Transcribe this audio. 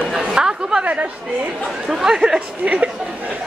Ah, guck mal, wer da steht. Guck mal, wer da steht.